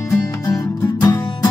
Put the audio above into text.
(no speech)